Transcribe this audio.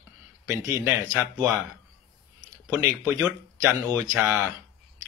เป็นที่แน่ชัดว่า พลเอกประยุทธ์จันทร์โอชา